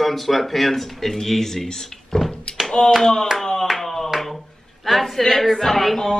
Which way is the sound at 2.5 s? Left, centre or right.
Left.